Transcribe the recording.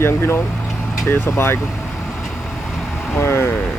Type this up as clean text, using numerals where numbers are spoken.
ยงพี่น้องเทสบายก็ ไม่